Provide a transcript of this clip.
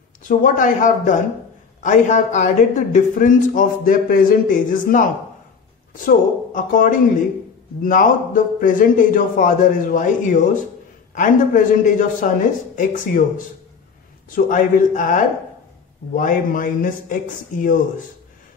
So what I have done, I have added the difference of their present ages now. So accordingly, now the present age of father is y years and the present age of son is x years. So I will add y minus x years.